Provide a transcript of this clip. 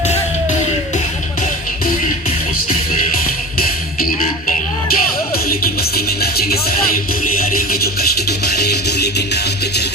भोले की मस्ती में नाचेंगे सारे, भोले हरेंगे जो कष्ट तुम्हारे, भोले के नाम पे चल।